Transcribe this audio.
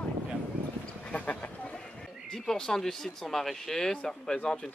10% du site sont maraîchers, ça représente une